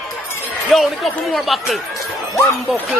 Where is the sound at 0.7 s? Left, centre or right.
Centre.